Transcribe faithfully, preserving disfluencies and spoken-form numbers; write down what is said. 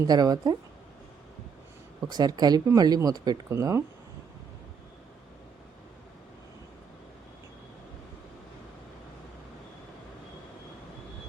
తర్వాత ఒకసారి కలిపి మళ్ళీ మూత పెట్టుకుందాం.